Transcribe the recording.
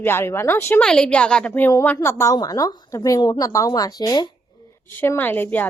ပြတွေပါနော်။ရှင်းမိုင်လိပ်ပြာကတပင်ကိုမှ2000ပါနော်။တပင်ကို2000ပါရှင်။ရှင်းမိုင်လိပ်ပြာ။